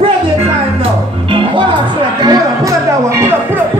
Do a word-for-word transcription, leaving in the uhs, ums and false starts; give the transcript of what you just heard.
Reggae time now. Hold on, select. Hold on, pull up that one. Pull up, pull up, pull up.